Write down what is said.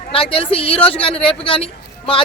నాకు తెలిసి ఈ రోజు కానీ రేపు కానీ మా